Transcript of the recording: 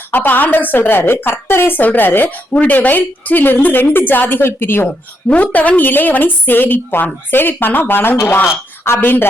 அப்ப ஆண்டவர் சொல்றாரு, கர்த்தரே சொல்றாரு, உன்னுடைய வயிற்றிலிருந்து ரெண்டு ஜாதிகள் பிரியும், மூத்தவன் இளையவனை சேவிப்பான், சேவிப்பான்னா வணங்குவான் அப்படின்ற.